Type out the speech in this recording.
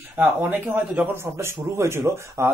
অনেকে হয়তো যখন ফর্মটা শুরু হয়েছিল।